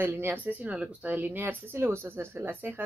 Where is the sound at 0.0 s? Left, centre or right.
Right.